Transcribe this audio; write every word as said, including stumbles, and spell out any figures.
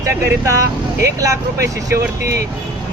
करिता एक लाख रुपये शिष्यवृत्ती.